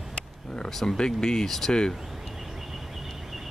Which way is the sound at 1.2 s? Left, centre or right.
Left.